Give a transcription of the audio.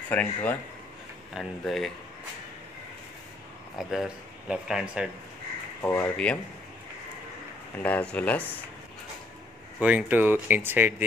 Front one and the other left hand side ORVM, and as well as going to inside the